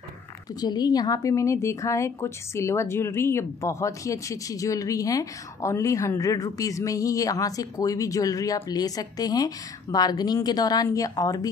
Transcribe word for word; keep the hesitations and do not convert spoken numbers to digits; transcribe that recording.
तो चलिए, यहाँ पे मैंने देखा है कुछ सिल्वर ज्वेलरी। ये बहुत ही अच्छी अच्छी ज्वेलरी है। Only hundred rupees में ही ये यहाँ से कोई भी ज्वेलरी आप ले सकते हैं। बार्गेनिंग के दौरान ये और भी।